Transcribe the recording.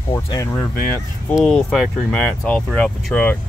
Ports and rear vents, full factory mats all throughout the truck.